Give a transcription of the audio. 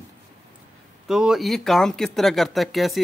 तो ये काम किस तरह करता है, कैसे?